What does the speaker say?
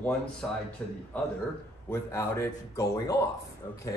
One side to the other without it going off, okay?